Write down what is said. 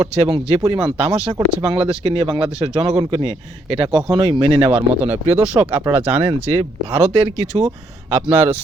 করছে এবং যে পরিমাণ তামাশা করছে বাংলাদেশকে নিয়ে, বাংলাদেশের জনগণকে নিয়ে, এটা কখনোই মেনে নেওয়ার মতো নয়। প্রিয় দর্শক, আপনারা জানেন যে ভারতের কিছু আপনার